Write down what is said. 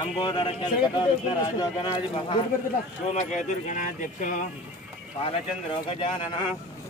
లంబోదరస్య వికటో విఘ్నరాజో గణాధిపః ధూమకేతుర్గణాధ్యక్షో పాలచంద్రో Gajanana.